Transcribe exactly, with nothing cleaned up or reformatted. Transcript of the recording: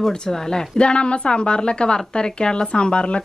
പൊടിച്ചതാ അല്ലേ? ഇതാണ് അമ്മ സാമ്പാറിലൊക്കെ വറുത്തരയ്ക്കാനുള്ള സാമ്പാറിലൊക്കെ.